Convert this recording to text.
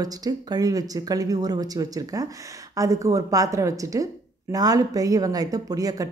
வச்சுட்டு கழுவி ஊற வச்சு வச்சுருக்கேன். அதுக்கு ஒரு பாத்திரம் வச்சுட்டு 4 பெரிய வெங்காயத்தை பொடியாக கட்.